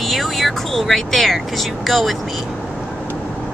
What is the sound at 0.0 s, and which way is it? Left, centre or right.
Speech, centre.